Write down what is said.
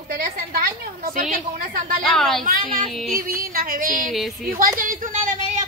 Usted le hacen daño, no, porque con unas sandalias romanas divinas se ven. Sí, sí. Igual yo he visto una de media.